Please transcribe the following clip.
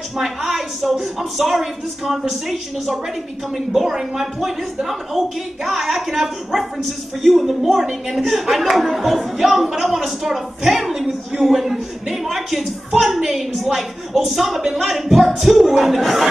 My eye, so I'm sorry if this conversation is already becoming boring. My point is that I'm an okay guy. I can have references for you in the morning, and I know we're both young, but I want to start a family with you and name our kids fun names like Osama bin Laden Part 2 and